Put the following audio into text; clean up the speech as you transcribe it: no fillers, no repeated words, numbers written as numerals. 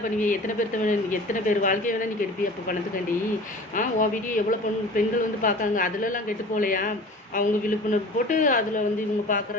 பண்ணுவிய? எத்தனை பேர்த்த வேணா, எத்தனை பேர் வாழ்க்கையை வேணால் நீ கெடுப்பிய அப்போ பணத்துக்காண்டி? உன் வீடியோ எவ்வளோ பெண்கள் வந்து பார்க்காங்க, அதுலலாம் கெட்டு போகலையா? அவங்க விழிப்புணர்வு போட்டு அதில் வந்து இவங்க பார்க்குற.